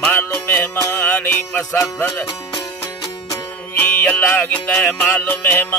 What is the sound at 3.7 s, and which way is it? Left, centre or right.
Music, left.